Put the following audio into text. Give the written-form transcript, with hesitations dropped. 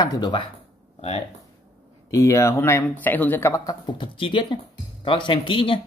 Can thiệp đầu vào. Đấy. Thì hôm nay em sẽ hướng dẫn các bác khắc phục thật chi tiết nhé. Các bác xem kỹ nhé.